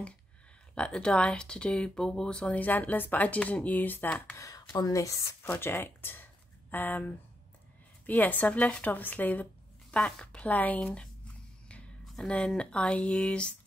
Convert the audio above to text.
like the die to do baubles on these antlers, but I didn't use that on this project. But yes, I've left obviously the back plain, and then I used